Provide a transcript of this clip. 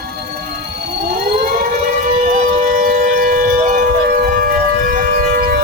(no speech)